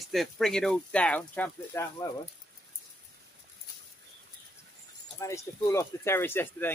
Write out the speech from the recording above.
To bring it all down, trample it down lower. I managed to fall off the terrace yesterday.